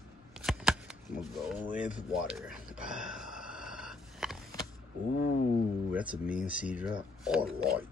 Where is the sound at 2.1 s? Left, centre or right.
Centre.